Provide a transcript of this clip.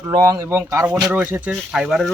Long এবং কার্বনেরও এসেছে, ফাইবারেরও।